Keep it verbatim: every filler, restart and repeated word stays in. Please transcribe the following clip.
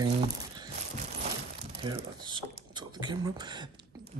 Here, let's tilt the camera.